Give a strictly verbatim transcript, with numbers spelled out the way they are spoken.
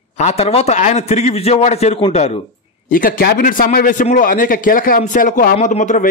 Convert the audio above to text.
ఆ తర్వాత ఆయన తిరిగి విజయవాడ చేరుకుంటారు. ఇక కేబినెట్ సమావేశంలో అనేక కీలక అంశాలకు ఆమోదముద్ర.